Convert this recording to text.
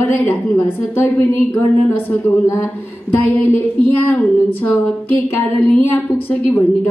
गराइराख्नु भएको छ, तैपनि गर्न नसकौँला। दाइ अहिले यहाँ हुनुहुन्छ, केही कारणले यहाँ पुग्छ कि भन्ने।